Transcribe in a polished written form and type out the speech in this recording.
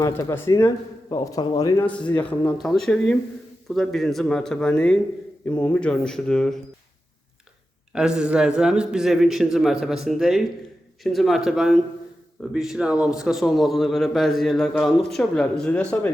Mərtəbəsi ilə və otaqları ilə sizi yaxından tanış eləyim. Bu da birinci mərtəbənin ümumi görünüşüdür. Əziz izləyicilərimiz, biz evin ikinci mərtəbəsindəyik. İkinci mərtəbənin bir iki dənə lampiçkası olmadığına görə bəzi yerlər qaranlıq düşə bilər. Üzr hesab.